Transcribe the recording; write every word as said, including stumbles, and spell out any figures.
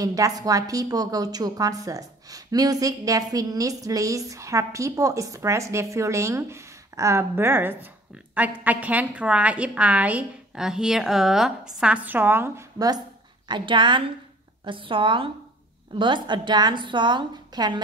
That's why people go to concerts. Music definitely help people express their feeling. Uh, but I, I can't cry if I uh, hear a sad song, but I dance a song, but a dance song can.